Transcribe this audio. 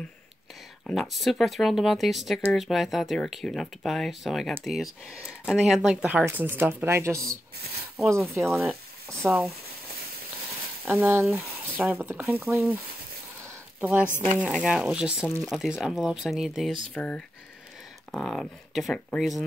I'm not super thrilled about these stickers, but I thought they were cute enough to buy, so I got these. And they had like the hearts and stuff, but I just wasn't feeling it. So, and then, sorry about the crinkling. The last thing I got was just some of these envelopes. I need these for different reasons.